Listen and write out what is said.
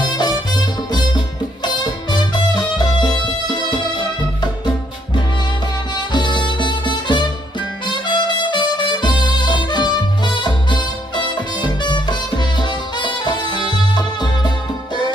(no speech)